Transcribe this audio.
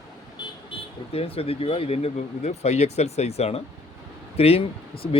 പ്രത്യേകം ശ്രദ്ധിക്കുക, ഇത് 5XL സൈസാണ്. ഇത്രയും.